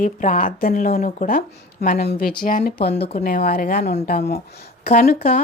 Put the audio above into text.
ప్రార్థనలోనూ కూడా మనం విజయాన్ని పొందుకునేవారిగా ఉంటాము. కనుక.